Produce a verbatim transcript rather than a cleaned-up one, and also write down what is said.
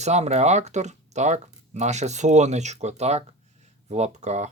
Сам реактор, так, наше сонечко, так, в лапках.